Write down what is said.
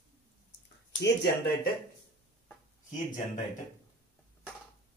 Heat generated.